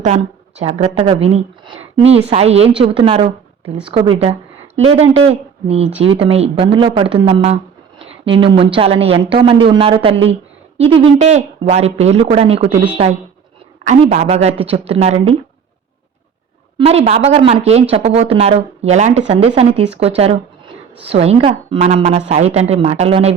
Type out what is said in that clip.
చెబుతాను, జాగ్రత్తగా విని నీ సాయి ఏం చెబుతున్నారో తెలుసుకో బిడ్డ. లేదంటే నీ జీవితమే ఇబ్బందుల్లో పడుతుందమ్మా. నిన్ను ముంచాలని ఎంతోమంది ఉన్నారు తల్లి. ఇది వింటే వారి పేర్లు కూడా నీకు తెలుస్తాయి అని బాబాగారితో చెప్తున్నారండి. మరి బాబాగారు మనకేం చెప్పబోతున్నారో, ఎలాంటి సందేశాన్ని తీసుకొచ్చారో స్వయంగా మనం మన సాయి తండ్రి మాటల్లోనే.